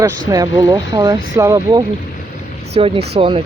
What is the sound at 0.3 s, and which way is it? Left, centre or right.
Speech, centre.